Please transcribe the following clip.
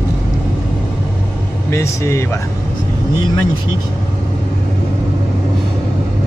Mais c'est voilà, c'est une île magnifique.